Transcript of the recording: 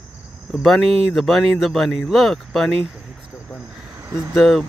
The bunny, the bunny, the bunny. Look, bunny. The Hicksville bunny. The